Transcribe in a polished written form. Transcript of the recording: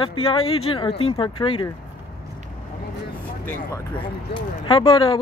FBI agent or theme park creator? Theme park creator. How about